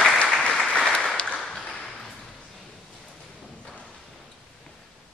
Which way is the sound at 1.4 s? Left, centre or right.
Centre.